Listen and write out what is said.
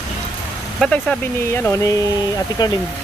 Ba't ang sabi ni Ate Carlin,